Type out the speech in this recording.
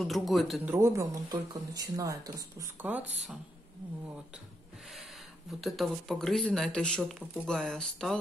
Другой дендробиум, он только начинает распускаться. Вот. Вот это вот погрызено, это еще от попугая осталось.